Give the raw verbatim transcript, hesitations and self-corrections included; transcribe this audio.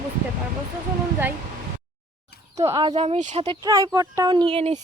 বুঝতে পারবো। তো চলুন যাই। তো আজ আমি সাথে ট্রাইপডটাও নিয়ে নিছি।